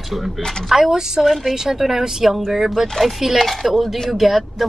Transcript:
So impatient. I was so impatient when I was younger, but I feel like the older you get, the